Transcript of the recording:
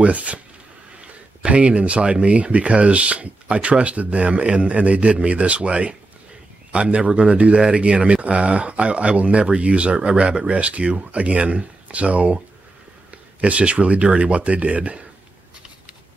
With pain inside me because I trusted them and they did me this way. I'm never going to do that again. I mean, I will never use a rabbit rescue again. So it's just really dirty what they did.